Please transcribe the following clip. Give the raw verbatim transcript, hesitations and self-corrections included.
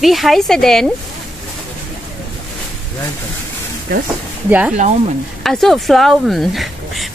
Wie heißt er denn? Das? Ja. Pflaumen. Also Pflaumen.